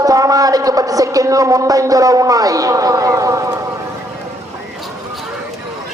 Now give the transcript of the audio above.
స్థానానికి 10 సెకండ్లు ముందంజలో ఉన్నాయి.